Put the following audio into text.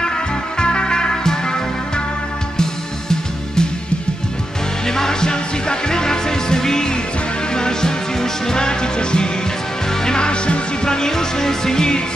Nemáš šanci, tak nevracej se víc, nemáš šanci, už nemá ti co říct. Nemáš šanci, pro ní už nejsi nic.